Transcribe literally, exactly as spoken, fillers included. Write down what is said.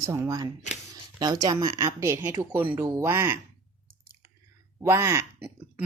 สองวัน แล้วจะมาอัปเดตให้ทุกคนดูว่า ว่า